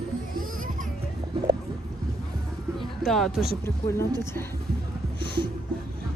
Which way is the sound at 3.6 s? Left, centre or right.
Centre.